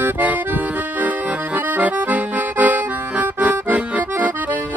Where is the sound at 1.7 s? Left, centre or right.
Right.